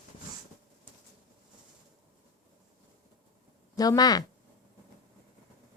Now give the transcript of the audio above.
โลมา